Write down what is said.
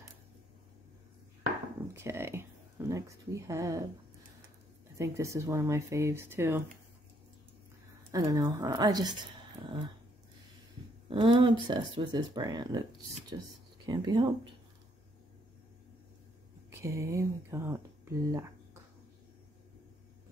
Okay, next we have, I think this is one of my faves too. I don't know, I'm obsessed with this brand. It's just can't be helped. Okay, we got black.